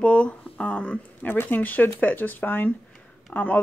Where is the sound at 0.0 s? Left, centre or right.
Centre.